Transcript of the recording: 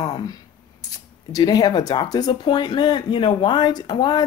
Do they have a doctor's appointment? You know, why